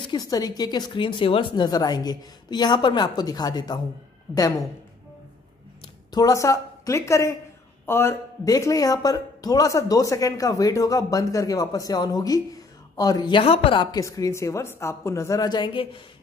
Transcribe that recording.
किस तरीके के स्क्रीन सेवर्स नजर आएंगे। तो यहाँ पर मैं आपको दिखा देता हूँ डेमो। थोड़ा सा क्लिक करें और देख लें, यहाँ पर थोड़ा सा 2 सेकंड का वेट होगा, बंद करके वापस से ऑन होगी और यहाँ पर आपके स्क्रीन सेवर्स आपको नजर आ जाएंगे।